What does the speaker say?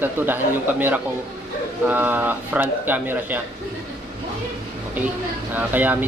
To dahil yung camera ko front camera siya. Okay, kaya.